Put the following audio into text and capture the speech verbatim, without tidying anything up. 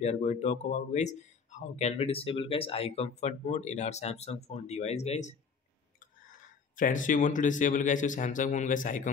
We are going to talk about guys how can we disable guys iComfort mode in our Samsung phone device guys. Friends, you want to disable guys your Samsung phone guys iComfort.